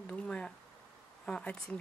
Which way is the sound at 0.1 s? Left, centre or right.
Centre.